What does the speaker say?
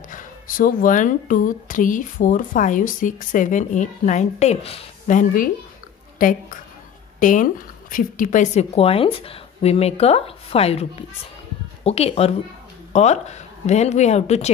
So 1, 2, 3, 4, 5, 6, 7, 8, 9, 10. When we take 10 50 paise coins, we make a 5 rupees. Okay, or when we have to change.